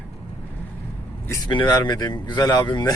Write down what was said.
İsmini vermediğim güzel abimle.